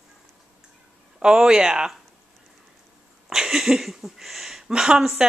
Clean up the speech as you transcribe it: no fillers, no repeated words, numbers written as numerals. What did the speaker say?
Oh yeah. Mom said.